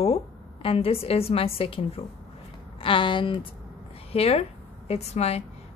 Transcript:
And this is my second row, and here it's my